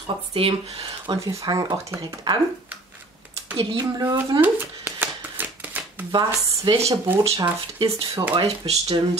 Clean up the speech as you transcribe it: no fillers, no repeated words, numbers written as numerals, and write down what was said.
Trotzdem. Und wir fangen auch direkt an. Ihr lieben Löwen, welche Botschaft ist für euch bestimmt?